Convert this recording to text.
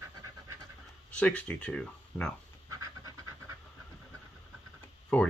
62, no.